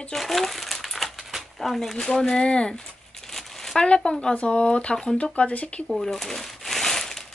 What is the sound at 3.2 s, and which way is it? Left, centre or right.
Crumpling, centre.